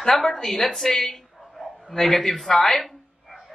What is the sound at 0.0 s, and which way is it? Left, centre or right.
A woman's voice, centre.